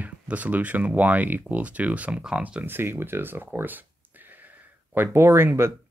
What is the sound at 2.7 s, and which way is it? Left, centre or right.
Speech, right.